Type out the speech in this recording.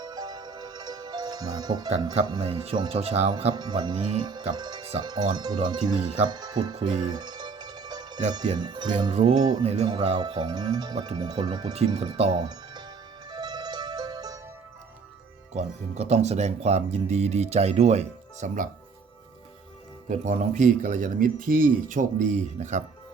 มาพบกันครับในช่วงเช้าๆครับ วันนี้กับสะออนอุดรทีวีครับ พูดคุย แลกเปลี่ยนเรียนรู้ในเรื่องราวของวัตถุมงคลหลวงปู่ทิมกันต่อ ก่อนอื่นก็ต้องแสดงความยินดีดีใจด้วยสำหรับ เพื่อนพ้องน้องพี่กัลยาณมิตรที่โชคดีนะครับ